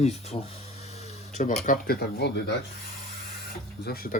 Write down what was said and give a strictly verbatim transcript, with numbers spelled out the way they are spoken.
Lenistwo. Trzeba kapkę tak wody dać. Zawsze tak.